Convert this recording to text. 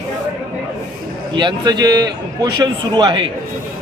यांचं जे उपोषण सुरू आहे.